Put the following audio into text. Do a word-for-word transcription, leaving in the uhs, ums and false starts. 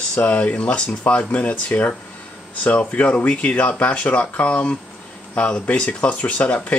Uh, in less than five minutes here. So if you go to wiki dot basho dot com, uh, the basic cluster setup page.